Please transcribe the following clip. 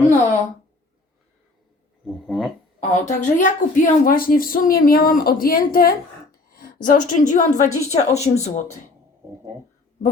No. O, także ja kupiłam właśnie, w sumie miałam odjęte, zaoszczędziłam 28 zł. Bo